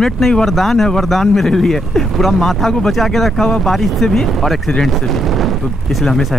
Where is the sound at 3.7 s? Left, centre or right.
Centre.